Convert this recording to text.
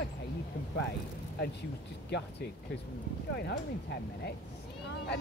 Okay, you can play. And she was just gutted because we were going home in 10 minutes. And